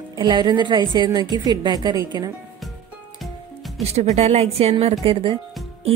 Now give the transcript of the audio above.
എല്ലാവരും ഒന്ന് ട്രൈ ചെയ്ത് നോക്കി ഫീഡ്ബാക്ക് അറിയിക്കണം. ഇഷ്ടപ്പെട്ടാൽ ലൈക്ക് ചെയ്യാൻ മറക്കരുത്. ഈ